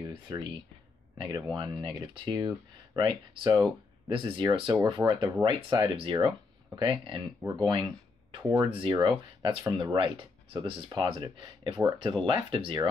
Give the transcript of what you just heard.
3, negative 1, negative 2, right? So this is 0. So if we're at the right side of 0, okay, and we're going towards 0, that's from the right. So this is positive. If we're to the left of 0,